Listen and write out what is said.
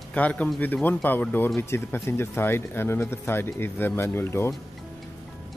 Car comes with one power door, which is the passenger side, and another side is the manual door.